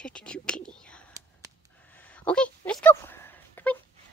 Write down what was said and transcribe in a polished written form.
Such a cute kitty. Okay, let's go. Come on.